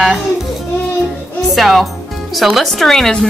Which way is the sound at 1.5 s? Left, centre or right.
Centre.